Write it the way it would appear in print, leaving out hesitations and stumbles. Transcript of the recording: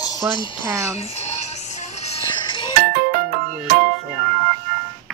Funtown. Always on.